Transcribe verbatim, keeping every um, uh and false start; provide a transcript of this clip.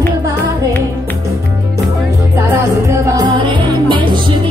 Կվարե, տարազը կվարե, մեջը։